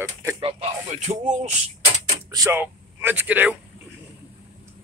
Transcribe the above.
Pick up all the tools. So let's get out.